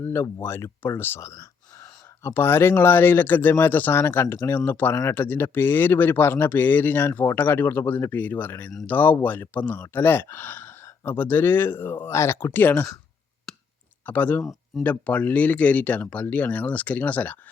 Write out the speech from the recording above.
നല്ല വലുപ്പമുള്ള സാധനം. അപ്പോൾ ആരെങ്കിലൊക്കെ ഇതേമാതിരത്തെ സാധനം കണ്ടിക്കണേ ഒന്ന് പറയണം കേട്ടോ. ഇതിന്റെ പേര് ഇവർ പറഞ്ഞ പേര് ഞാൻ ഫോട്ടോ കാട്ടി കൊടുത്തപ്പോൾ ഇതിന്റെ പേര് പറയണേ. എന്താ വലുപ്പം കേട്ടല്ലേ. അപ്പോൾ ഇതൊരു അരക്കുട്ടിയാണ്. അപ്പോൾ അത് എന്റെ പള്ളിയിൽ കയറിയിട്ടാണ്, പള്ളിയാണ് ഞങ്ങൾ നിസ്കരിക്കുന്ന സ്ഥലമാണ്.